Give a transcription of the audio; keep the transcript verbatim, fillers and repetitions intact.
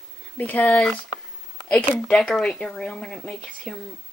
Because it can decorate your room and it makes your